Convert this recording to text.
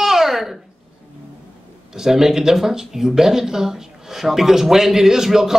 Does that make a difference? You bet it does. Because when did Israel come?